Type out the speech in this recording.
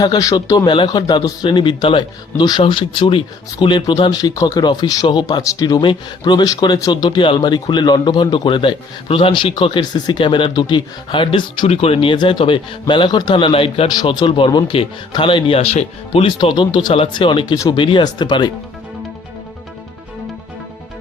থাকা সত্ত্বেও মেলাঘর দ্বাদশ শ্রেণী বিদ্যালয় দুঃসাহসিক চুরি। স্কুলের প্রধান শিক্ষকের অফিস সহ 5টি রুমে প্রবেশ করে 14টি আলমারি খুলে লণ্ডভণ্ড করে দেয়। প্রধান শিক্ষকের সিসি ক্যামেরার দুটি হার্ডডিস্ক চুরি করে নিয়ে যায়। তবে মেলাঘর থানা নাইট গার্ড সজল বর্মনকে থানায় নিয়ে আসে। পুলিশ তদন্ত চালাচ্ছে, অনেক কিছু বেরিয়ে আসতে পারে।